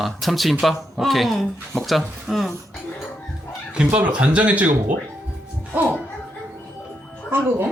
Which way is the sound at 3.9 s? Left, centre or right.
Right.